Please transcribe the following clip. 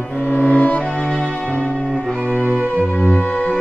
(no speech)